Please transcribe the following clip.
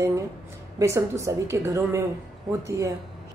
बेसन तो सभी के घरों में होती है।